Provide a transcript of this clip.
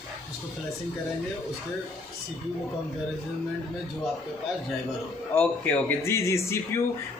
उसको फ्लैशिंग करेंगे उसके CPU को कंपैरिजन में जो आपके पास ड्राइवर हो। ओके ओके जी जी, CPU।